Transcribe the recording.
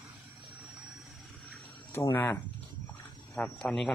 ทุ่งนา ครับ ตอนนี้ก็